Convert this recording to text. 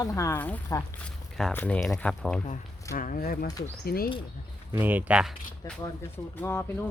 หางค่ะ ครับนี่นะครับผม ค่ะหางเลยมาสุดที่นี่ นี่จ้ะ แต่ก่อนจะสูดงอไปนู่น